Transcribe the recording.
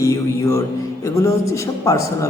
You, your, এগুলো হচ্ছে সব পার্সোনাল।